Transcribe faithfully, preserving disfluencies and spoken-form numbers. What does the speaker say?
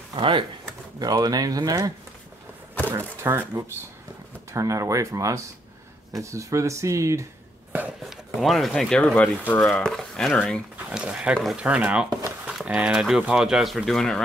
All right, got all the names in there. We're gonna turn, whoops, turn that away from us. This is for the seed. I wanted to thank everybody for uh, entering. That's a heck of a turnout. And I do apologize for doing it